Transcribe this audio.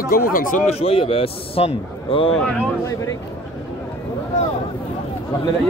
الجو كان صن شوية بس. صن. آه. وإحنا.